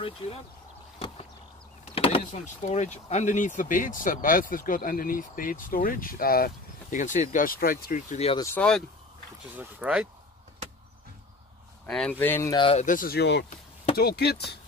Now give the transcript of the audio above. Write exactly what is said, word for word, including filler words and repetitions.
Unit. There's some storage underneath the bed, so both has got underneath bed storage. Uh, you can see it goes straight through to the other side, which is looking great. And then uh, this is your toolkit.